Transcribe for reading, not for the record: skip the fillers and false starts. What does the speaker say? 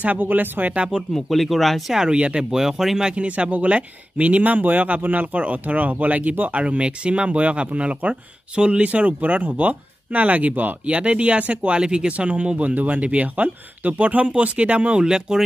চাব গ'লে ছয়টা পদ মুকলি কৰা হৈছে আৰু ইয়াতে বয়সৰ সীমাখিনি চাব গ'লে মিনিমাম বয়স আপোনালোকৰ 18 হ'ব লাগিব আৰু মেক্সিমাম বয়স আপোনালোকৰ 40ৰ ওপৰত হ'ব নালাগিব। ইয়াতে দিয়া আছে কোৱালিফিকেশ্যনসমূহ বন্ধু বান্ধৱীসকল। তো প্ৰথম পষ্টকেইটা মই উল্লেখ কৰি।